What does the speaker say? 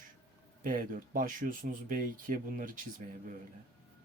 B4. Başlıyorsunuz B2'ye bunları çizmeye böyle.